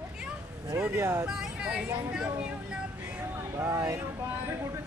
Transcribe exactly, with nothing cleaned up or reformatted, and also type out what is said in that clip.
हो गया। Bye.